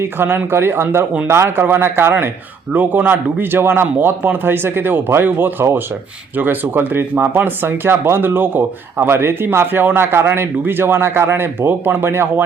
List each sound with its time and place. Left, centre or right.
0.0 s speech: right